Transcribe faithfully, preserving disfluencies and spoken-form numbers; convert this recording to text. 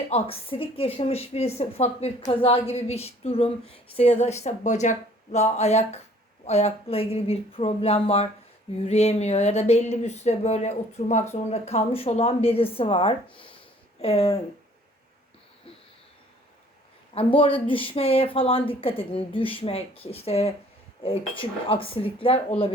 Aksilik yaşamış birisi, ufak bir kaza gibi bir durum işte ya da işte bacakla ayak ayakla ilgili bir problem var, yürüyemiyor ya da belli bir süre böyle oturmak zorunda kalmış olan birisi var. Ee, yani bu arada düşmeye falan dikkat edin. Düşmek, işte küçük aksilikler olabilir.